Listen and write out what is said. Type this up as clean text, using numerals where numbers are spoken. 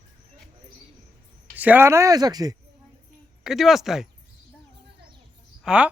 शाळा नाही आहे साक्षी? किती वाजता आहे? हा.